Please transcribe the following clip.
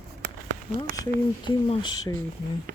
Нащо їм ті машини?